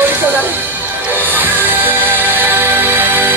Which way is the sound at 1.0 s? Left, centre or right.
Right.